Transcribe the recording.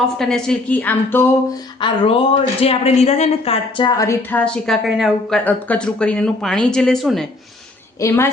Soft અને silky. આમ તો આ રો જે આપણે લીધા છે ને કાચા અરીઠા, શિકાકાઈને આવું કચરું કરીને એનું પાણી જે લેશું ને એમાં.